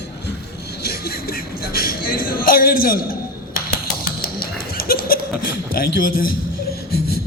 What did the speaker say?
അങ്ങനെ. Thank you.